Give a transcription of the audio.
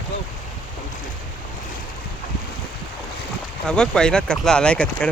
हा बघ, पहिलाच कसला आलाय का तिकडे.